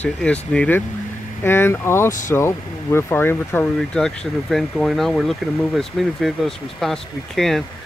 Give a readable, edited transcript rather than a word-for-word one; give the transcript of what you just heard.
Is needed. And also, with our inventory reduction event going on, we're looking to move as many vehicles as we possibly can.